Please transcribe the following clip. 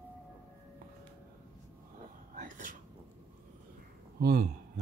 아이, 들어. 어휴.